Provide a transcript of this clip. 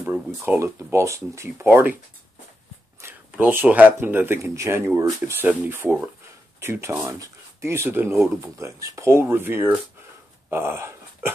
We call it the Boston Tea Party. But also happened, I think, in January of 74, two times. These are the notable things. Paul Revere.